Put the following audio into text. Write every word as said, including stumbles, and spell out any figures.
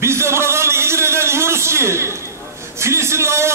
Biz de buradan Edirne'den diyoruz ki Filistin davası.